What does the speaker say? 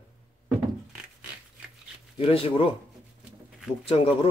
이런 식으로 목장갑으로.